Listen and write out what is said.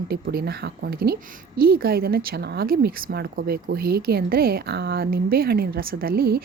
ಪುಡಿನ ಹಾಕ್ಕೊಂಡಿದ್ದೀನಿ. ಈಗ ಇದನ್ನು ಚೆನ್ನಾಗಿ ಮಿಕ್ಸ್ ಮಾಡ್ಕೋಬೇಕು. ಹೇಗೆ ಅಂದರೆ ಆ ನಿಂಬೆಹಣ್ಣಿನ ರಸದಲ್ಲಿ.